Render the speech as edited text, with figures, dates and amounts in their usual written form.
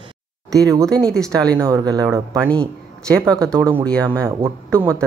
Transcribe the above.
திரு உதயநிதி ஸ்டாலின் அவர்களோட பணி சேப்பாக்கத்தோடு முடியாமல் ஒட்டுமொத்த